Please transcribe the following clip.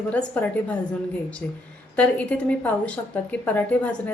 वरच पराठे भाजून घ्यायचे. तर इथे तुम्ही पाहू शकता की पराठे भाजण्या.